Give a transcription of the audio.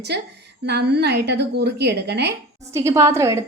നന്നായിട്ടത് കുറുക്കിയെടുക്കണേ. Stick പാത്രം എടുത്ത്.